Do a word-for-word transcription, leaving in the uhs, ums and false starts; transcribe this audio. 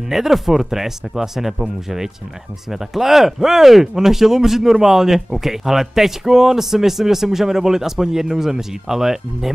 Nether Fortress. Takhle asi nepomůže, viď? Ne, musíme takhle. Hej, on nechtěl umřít normálně. OK, ale teďkon si myslím, že si můžeme dovolit aspoň jednou zemřít, ale.